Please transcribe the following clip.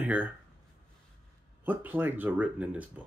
Here, what plagues are written in this book?